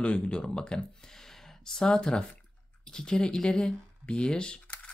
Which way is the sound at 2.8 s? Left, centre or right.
Left.